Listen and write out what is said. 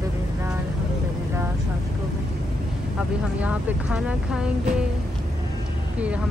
अल्हम्दुलिल्लाह, अल्हम्दुलिल्लाह। सास को अभी हम यहाँ पे खाना खाएंगे, फिर हम।